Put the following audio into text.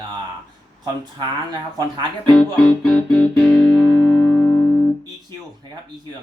Contrast นะครับ contrast ก็เป็นพวก EQ นะครับ EQ.